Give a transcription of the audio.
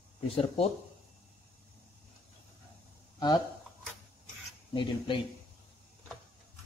Presser foot at needle plate.